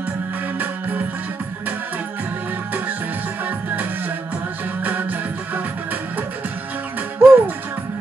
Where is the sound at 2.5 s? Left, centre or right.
Right.